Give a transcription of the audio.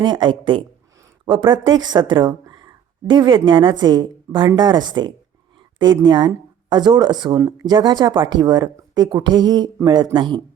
ऐकते व प्रत्येक सत्र दिव्य ज्ञानाचे भांडार असते. ते ज्ञान अजोड असून जगाच्या पाठीवर ते कुठेही मिळत नाही.